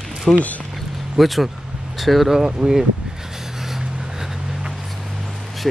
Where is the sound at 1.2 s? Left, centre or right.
Centre.